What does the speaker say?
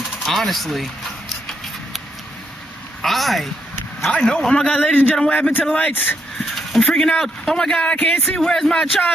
Honestly, I know. Oh my God, ladies and gentlemen, what happened to the lights? I'm freaking out. Oh my God, I can't see. Where's my charger?